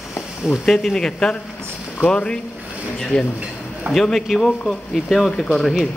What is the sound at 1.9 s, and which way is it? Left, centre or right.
Speech, left.